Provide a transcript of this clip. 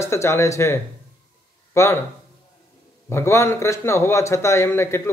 ચાલે છે, પણ ભગવાન કૃષ્ણ હોવા છતાં એમને કેટલું